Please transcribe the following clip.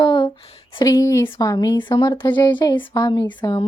Shri Swami Samarth Jai Jai Swami Samarth.